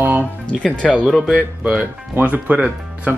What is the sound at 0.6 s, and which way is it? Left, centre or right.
Speech, left.